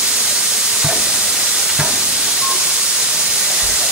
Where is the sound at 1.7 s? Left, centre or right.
Centre.